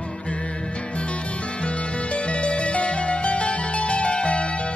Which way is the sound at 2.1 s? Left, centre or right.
Left.